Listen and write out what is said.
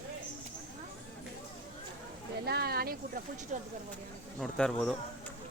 ನೋಡ್ತಾ ಇರ್ಬೋದು.